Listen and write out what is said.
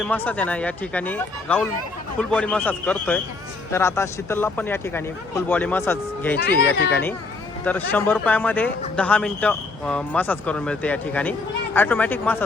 Massage आहे ना, या ठिकाणी राहुल फुल बॉडी मसाज करतोय. तर आता शीतलला पण या ठिकाणी फुल बॉडी मसाज घ्यायची आहे या ठिकाणी. तर 100 रुपयामध्ये 10 मिनटं मसाज करून मिळते या ठिकाणी. Automatic massage.